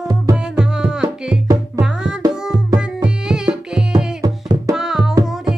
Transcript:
बना के बांधू बन्ने के पाँव।